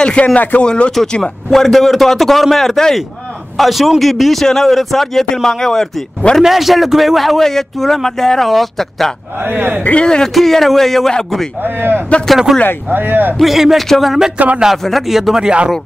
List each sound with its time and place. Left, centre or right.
0.0 s speech: left
0.4 s speech: left
0.7 s speech: left
1.5 s speech: centre
6.4 s speech: centre
9.4 s a man's voice: right
10.0 s speech: centre
10.3 s speech: centre
11.6 s a man's voice: right
12.5 s speech: centre
12.9 s a man's voice: right
13.4 s speech: centre